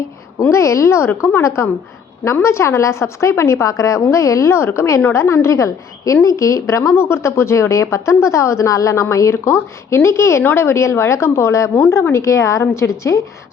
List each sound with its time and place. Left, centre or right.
0.5 s a woman's voice: left